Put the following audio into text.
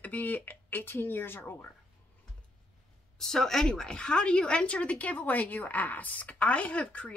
Be 18 years or older. So anyway, how do you enter the giveaway, you ask? I have created